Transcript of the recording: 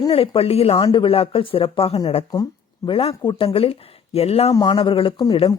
உயர்நிலைப் பள்ளியில் ஆண்டு விழாக்கள் சிறப்பாக நடக்கும். விழா கூட்டங்களில் எல்லா மாணவர்களுக்கும் இடம்.